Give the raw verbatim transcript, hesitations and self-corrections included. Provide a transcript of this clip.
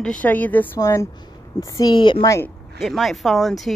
To show you this one and see, it might it might fall into